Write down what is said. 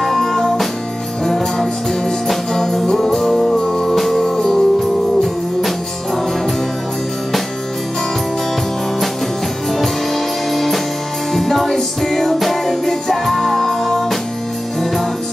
But I'm still stuck on the road song. You know you're still getting me down, and I'm